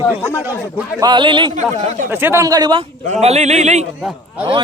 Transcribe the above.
బా లే లే సీతారాం గాడి బా బా లే లే లే.